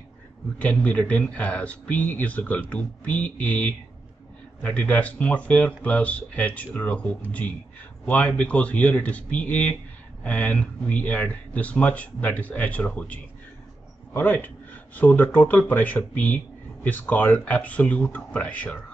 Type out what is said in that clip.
Can be written as P is equal to PA, that is atmosphere, plus H rho G. Why? Because here it is PA and we add this much, that is H rho G. Alright, so the total pressure P is called absolute pressure.